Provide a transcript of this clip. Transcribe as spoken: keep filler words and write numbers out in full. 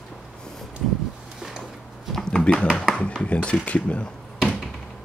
A bit, uh, you can still keep it.